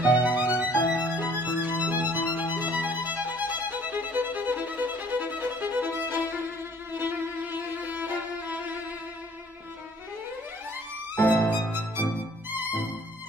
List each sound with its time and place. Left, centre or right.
0.0 s music: right
6.9 s violin: right
11.1 s music: left